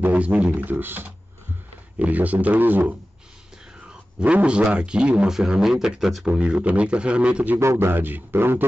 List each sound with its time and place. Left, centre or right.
0.0 s a man's voice: right
4.2 s a man's voice: right; by 6.2 s centre
6.2 s a man's voice: centre
7.6 s a man's voice: right